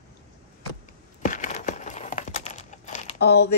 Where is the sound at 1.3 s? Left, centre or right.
Left.